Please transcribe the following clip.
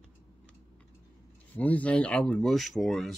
The only thing I would wish for is